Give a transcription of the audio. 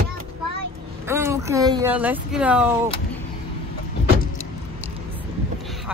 Okay, yeah, let's get out.